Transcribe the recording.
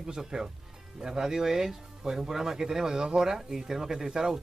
Incluso es peor. La radio es pues un programa que tenemos de 2 horas y tenemos que entrevistar a